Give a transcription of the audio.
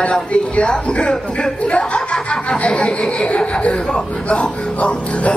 Tiga.